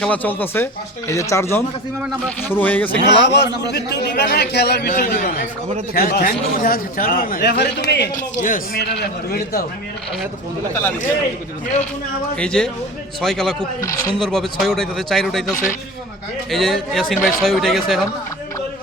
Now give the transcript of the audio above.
খেলা চলতেছে, এই যে চারজন শুরু হয়ে গেছে খেলা। খেলার ভিতরে দিবা না। রেফারি তুমি? তুমি এটা রেফারি। এই যে ছয় খেলা খুব সুন্দরভাবে ছয় উঠাইতেছে, চার উঠাইতেছে। এই যে ইয়াসিন ভাই ছয় উঠে গেছে এখন।